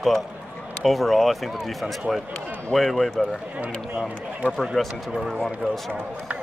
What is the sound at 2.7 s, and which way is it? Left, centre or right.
Speech, centre.